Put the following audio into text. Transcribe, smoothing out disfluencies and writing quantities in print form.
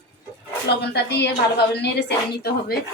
লবণটা দিয়ে ভালোভাবে নেড়ে চেড়ে নিতে হবে।